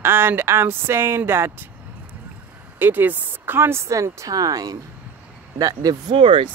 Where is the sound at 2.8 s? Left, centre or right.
Right.